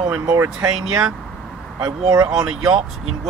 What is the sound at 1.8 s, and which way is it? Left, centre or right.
Speech, right.